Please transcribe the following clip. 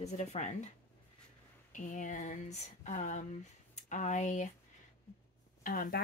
Visit a friend. And I back.